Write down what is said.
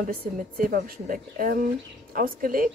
Ein bisschen mit Zewa ein bisschen weg ausgelegt.